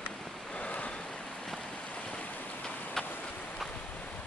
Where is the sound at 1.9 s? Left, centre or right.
Left.